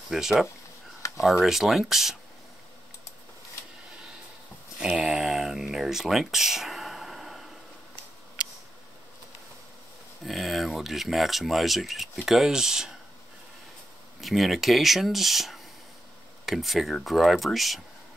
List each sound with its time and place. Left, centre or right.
0.1 s speech: centre
1.0 s a sound: left
1.4 s speech: centre
4.7 s a sound: centre
10.2 s speech: centre
14.2 s speech: centre